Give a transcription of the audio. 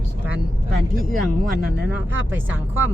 ปานพี่เอื้องม่วนนั่นนะเนาะพาไปสั่งคอม